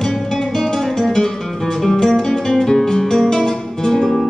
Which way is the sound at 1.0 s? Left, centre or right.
Centre.